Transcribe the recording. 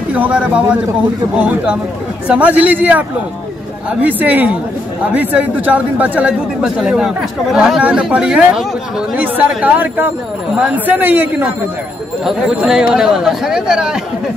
होगा रे बाबा, जो बहुत बहुत हम समझ लीजिए आप लोग, अभी से ही 2-4 दिन बचल है, 2 दिन बचल है ना, पढ़ना है तो पढ़िए। इस सरकार का मन से नहीं है कि नौकरी देगा, अब कुछ नहीं होने वाला।